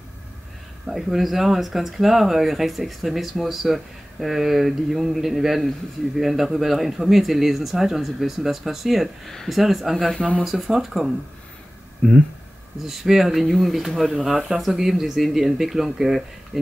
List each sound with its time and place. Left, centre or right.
0.8 s speech: centre
10.1 s speech: left
10.4 s speech: centre
12.0 s speech: left
12.8 s speech: centre